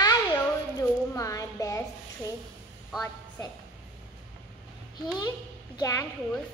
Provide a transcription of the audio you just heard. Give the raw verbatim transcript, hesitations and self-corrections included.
I will do my best, Trick said. He began to.